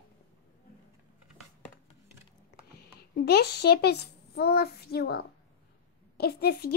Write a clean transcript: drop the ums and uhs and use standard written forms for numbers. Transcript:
This ship is full of fuel. If the fuel